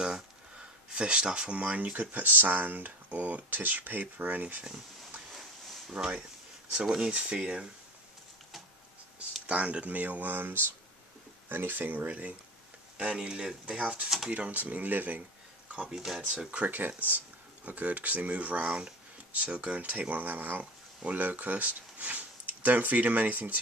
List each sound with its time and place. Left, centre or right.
0.0 s speech: centre; by 4.6 s right
5.9 s speech: right
9.5 s speech: right
12.9 s speech: centre
14.0 s speech: centre
14.3 s speech: right
15.7 s speech: centre
16.4 s speech: right
20.0 s speech: right